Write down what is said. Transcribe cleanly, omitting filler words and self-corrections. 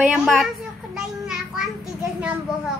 Yan bat? Suklay na ako ang tigas ng buhok.